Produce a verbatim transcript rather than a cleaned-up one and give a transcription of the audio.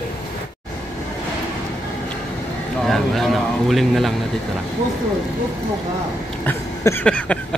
Ayan, wala na. Uling na lang natitira.